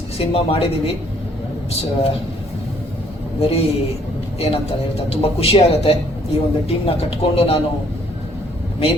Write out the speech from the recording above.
Cinema ಮಾಡಿದ್ದೀವಿ. Very, ಏನಂತ ಹೇಳ್ತಾರೆ, ತುಂಬ ಖುಷಿ ಆಗುತ್ತೆ ಈ ಒಂದು ಟೀಮ್ನ ಕಟ್ಕೊಂಡು ನಾನು. ಮೇನ್.